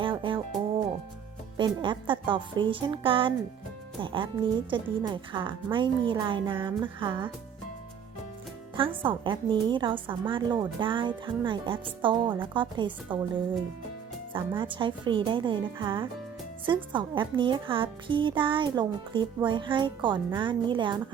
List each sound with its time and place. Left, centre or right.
0.0 s music: centre
1.5 s speech: centre
9.0 s speech: centre
14.3 s speech: centre